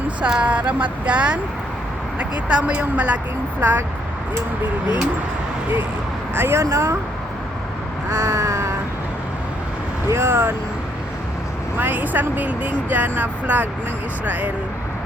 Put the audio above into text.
Sa Ramat Gan, nakita mo yung malaking flag, yung building. Ayun oh. Ah, yun. May isang building dyan na flag ng Israel.